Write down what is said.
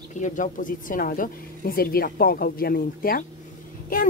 Che io già ho posizionato, ne servirà poca ovviamente, e